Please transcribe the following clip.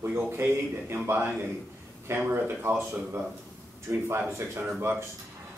We okayed him buying a camera at the cost of between $500 and $600.